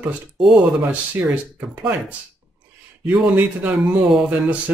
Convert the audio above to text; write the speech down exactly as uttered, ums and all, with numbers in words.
Or the most serious complaints. You will need to know more than the